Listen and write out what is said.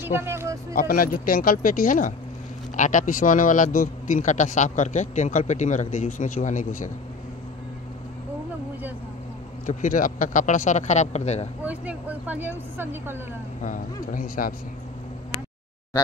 अपना जो टेंकल पेटी है ना, आटा पिसवाने वाला 2-3 काटा साफ करके टेंकल पेटी में रख दीजिए, उसमें चूहा नहीं घुसेगा। तो फिर आपका कपड़ा सारा खराब कर देगा। हाँ, थोड़ा हिसाब से।